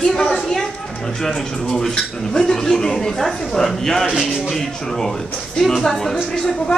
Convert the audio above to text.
Ким ви тут є? Начальник чергової частини Ви тут єдиний, прокуратури області. так, сьогодні? Так, я і мій черговий. Нас Скажіть, будь ласка, двоє. ви прийшли.